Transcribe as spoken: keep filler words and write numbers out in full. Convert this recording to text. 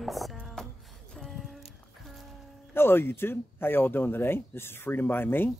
Hello YouTube, how y'all doing today? This is Freedom by Me.